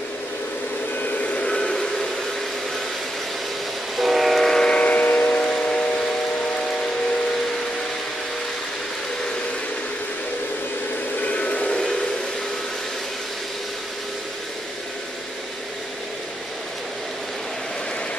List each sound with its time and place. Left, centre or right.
1.2 s train: left
1.6 s vehicle: centre
3.9 s train: centre
4.6 s train: left
11.1 s vehicle: left